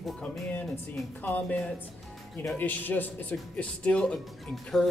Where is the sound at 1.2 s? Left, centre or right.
Left.